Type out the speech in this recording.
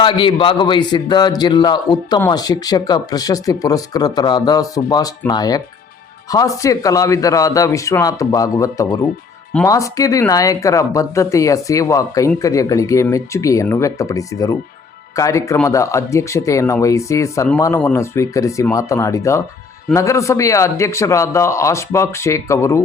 ಆಗಿ ಭಾಗವಹಿಸಿದ್ದ ಜಿಲ್ಲಾ ಉತ್ತಮ ಶಿಕ್ಷಕ ಪ್ರಶಸ್ತಿ ಪುರಸ್ಕೃತರಾದ ಸುಭಾಷ್ ನಾಯಕ್, ಹಾಸ್ಯ ಕಲಾವಿದರಾದ ವಿಶ್ವನಾಥ್ ಭಾಗವತ್ ಅವರು ಮಾಸ್ಕೇರಿ ನಾಯಕರ ಬದ್ಧತೆಯ ಸೇವಾ ಕೈಂಕರ್ಯಗಳಿಗೆ ಮೆಚ್ಚುಗೆಯನ್ನು ವ್ಯಕ್ತಪಡಿಸಿದರು. ಕಾರ್ಯಕ್ರಮದ ಅಧ್ಯಕ್ಷತೆಯನ್ನು ವಹಿಸಿ ಸನ್ಮಾನವನ್ನು ಸ್ವೀಕರಿಸಿ ಮಾತನಾಡಿದ ನಗರಸಭೆಯ ಅಧ್ಯಕ್ಷರಾದ ಆಶ್ಫಾಕ್ ಶೇಖ್ ಅವರು.